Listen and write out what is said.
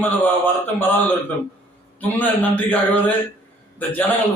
வரட்டும் வராமல் இருக்கட்டும், துண்ண நன்றிக்காகவே இந்த ஜனங்கள்.